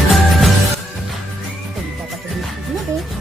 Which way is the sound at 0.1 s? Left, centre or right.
Centre.